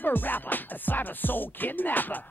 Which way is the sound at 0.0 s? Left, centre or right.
Left.